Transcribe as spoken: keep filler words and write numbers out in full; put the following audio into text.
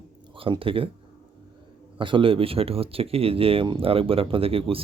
ওখান থেকে। আসলে বিষয়টা হচ্ছে কি যে আরেকবার আপনাদেরকে গুছিয়ে।